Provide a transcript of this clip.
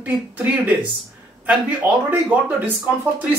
3 days and we already got the discount for 3